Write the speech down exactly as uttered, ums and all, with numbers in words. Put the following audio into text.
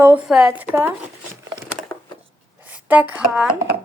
Салфетка, стакан.